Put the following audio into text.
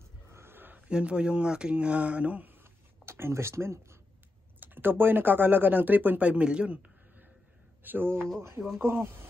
Yan po yung aking investment. Ito po ay nagkakahalaga ng 3.5 million. So, iwan ko.